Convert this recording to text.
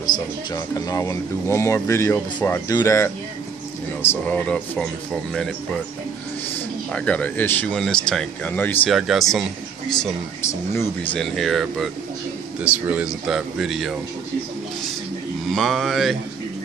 This other junk. I know I want to do one more video before I do that, you know, so hold up for me for a minute. But I got an issue in this tank. I know you see I got some newbies in here, but this really isn't that video. My